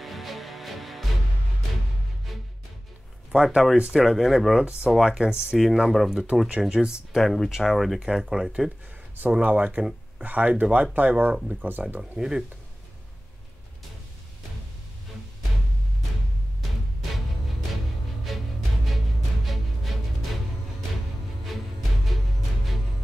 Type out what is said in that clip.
Wipe timer is still enabled, so I can see number of the tool changes, 10, which I already calculated. So now I can hide the wipe timer because I don't need it.